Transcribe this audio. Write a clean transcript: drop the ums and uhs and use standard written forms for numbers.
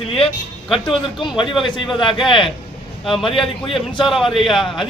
கட்டுவதற்கும் வழிவகை செய்வதாக மரியாதைக்குரிய மின்சார வாரிய.